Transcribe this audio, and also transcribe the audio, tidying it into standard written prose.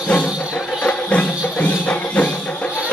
(no speech)